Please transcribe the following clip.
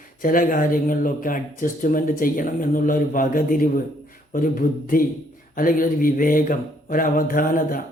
ചില കാര്യങ്ങളിലൊക്കെ അഡ്ജസ്റ്റ്മെൻറ്റ് ചെയ്യണം എന്നുള്ള ഒരു വകതിരിവ്, ഒരു ബുദ്ധി, അല്ലെങ്കിൽ ഒരു വിവേകം, ഒരു അവധാനത.